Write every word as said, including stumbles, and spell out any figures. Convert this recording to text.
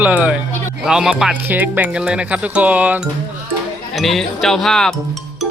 เลย เรามาปาดเค้กแบ่งกันเลยนะครับทุกคน อันนี้เจ้าภาพ